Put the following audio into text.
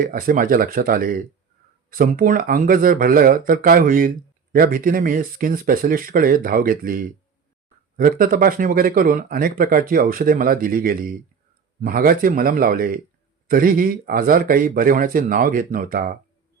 असे माझ्या लक्षात आले. संपूर्ण अंग जर भरलं तर काय होईल या भीतीने मी स्किन स्पेशलिस्टकडे धाव घेतली. रक्त तपासणी वगैरे करून अनेक प्रकारची औषधे मला दिली गेली. महागाचे मलम लावले, तरीही आजार काही बरे होण्याचे नाव घेत नव्हता.